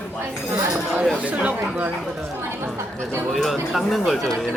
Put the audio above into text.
쓰려고 뭐 하는 거를. 그래서 뭐 이런 닦는 걸 줘. 얘네.